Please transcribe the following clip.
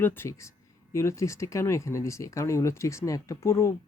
ইউলোথ্রিক্সটা কেন এখানে দিছে? কারণ ইউলোথ্রিক্স নিয়ে একটা পুরো